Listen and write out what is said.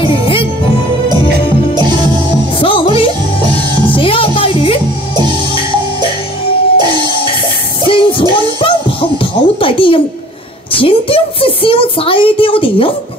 人，什么人？谢大人，身穿宝袍头戴顶，心中之手在吊顶。